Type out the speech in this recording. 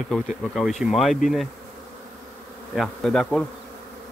Că uite, văd că au ieșit mai bine. Ia, de acolo.